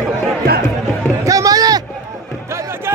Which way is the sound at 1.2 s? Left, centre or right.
Right.